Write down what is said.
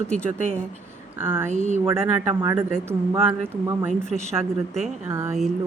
ಜೊತೆ ಈ ಒಡನಾಟ ಮಾಡಿದ್ರೆ ತುಂಬ ಅಂದರೆ ತುಂಬ ಮೈಂಡ್ ಫ್ರೆಶ್ ಆಗಿರುತ್ತೆ. ಎಲ್ಲೂ.